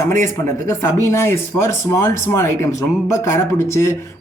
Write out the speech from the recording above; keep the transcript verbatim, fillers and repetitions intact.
Summarise பண்ணுறதுக்கு Sabena is for small small items. ரொம்ப கரை பிடிச்சி.